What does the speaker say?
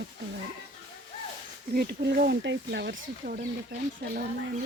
బ్యూటిఫుల్గా ఉంటాయి ఫ్లవర్స్. చూడండి ఫ్రెండ్స్ ఎలా ఉన్నాయండి.